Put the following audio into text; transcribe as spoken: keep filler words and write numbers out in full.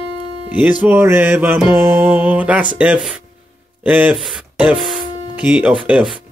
Is forevermore. That's F, F, F, key of F.